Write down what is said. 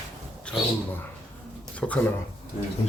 작은 바 석하나.